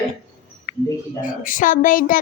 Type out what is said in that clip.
সবাই।